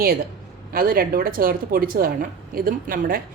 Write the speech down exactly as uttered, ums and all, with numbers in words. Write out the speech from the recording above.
അത് രണ്ടും കൂടെ ചേർത്ത് പൊടിച്ചതാണ്. ഇതും നമ്മുടെ.